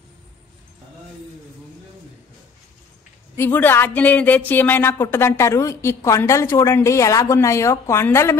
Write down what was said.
శివుడు ఆజ్ఞ లేనిదే చీమైనా కుట్టదంటారు. ఈ కొండలు చూడండి ఎలాగున్నాయో. కొండల.